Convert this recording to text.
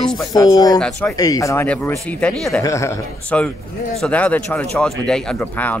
That's right. And I never received any of that. So now they're trying to charge me the £800.